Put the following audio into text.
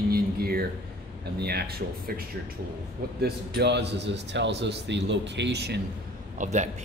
Pinion gear and the actual fixture tool. What this does is this tells us the location of that.